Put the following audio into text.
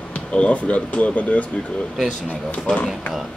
Oh, I forgot to plug my damn speaker up. This nigga fucking up.